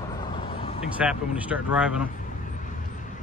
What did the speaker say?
Things happen when you start driving them.